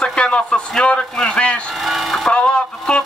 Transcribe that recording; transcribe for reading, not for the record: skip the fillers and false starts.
Que é Nossa Senhora, que nos diz que para lá de todo